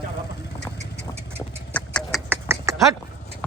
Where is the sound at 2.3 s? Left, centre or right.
Centre.